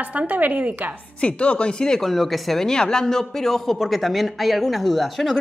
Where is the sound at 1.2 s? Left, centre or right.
Left.